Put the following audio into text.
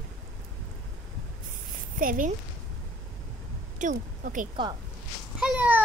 7 2. Okay, call. Hello.